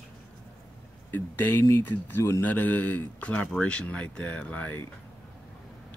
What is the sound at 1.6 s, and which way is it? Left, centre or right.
Speech, left.